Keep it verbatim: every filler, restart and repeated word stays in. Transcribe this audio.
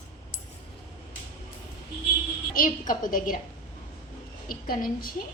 ఈ కప్పు దగ్గర ఇక్కడ నుంచి.